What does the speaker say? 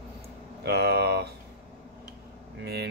I mean,